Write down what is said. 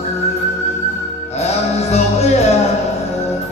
Em dỗi em.